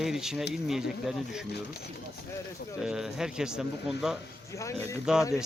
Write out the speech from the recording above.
Şehir içine inmeyeceklerini düşünüyoruz. Herkesten bu konuda gıda desteği.